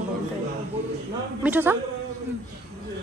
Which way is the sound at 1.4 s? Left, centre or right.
Centre.